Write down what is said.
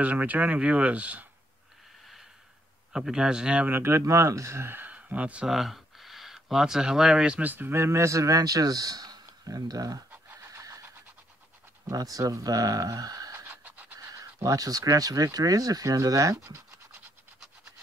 And returning viewers. Hope you guys are having a good month. Lots of hilarious misadventures and lots of scratch victories if you're into that.